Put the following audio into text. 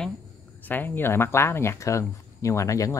Sáng với lại mắt lá nó nhạt hơn, nhưng mà nó vẫn là.